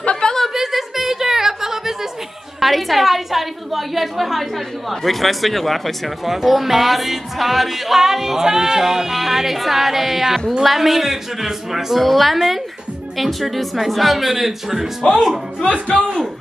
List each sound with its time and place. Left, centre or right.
0.0 s a sound: left
0.6 s a sound: centre
2.6 s a woman's voice: centre
6.2 s speech: centre
8.0 s music: centre
12.0 s speech: centre
15.6 s speech: left